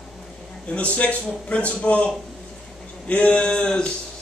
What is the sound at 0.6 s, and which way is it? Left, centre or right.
A man's voice, left.